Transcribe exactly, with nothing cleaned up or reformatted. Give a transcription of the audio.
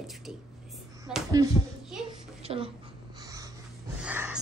चलो।